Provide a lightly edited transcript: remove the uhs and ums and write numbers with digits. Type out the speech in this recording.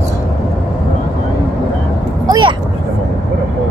Oh yeah.